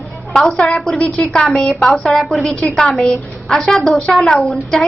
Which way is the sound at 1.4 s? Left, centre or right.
Centre.